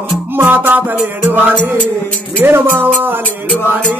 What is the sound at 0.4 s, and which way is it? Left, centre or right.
Music, right.